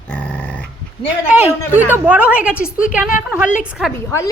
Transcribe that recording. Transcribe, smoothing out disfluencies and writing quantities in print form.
নেবে না। কেউ নেবে না। এই তুই তো বড় হয়ে গেছিস, তুই কেন এখন হরলিক্স খাবি?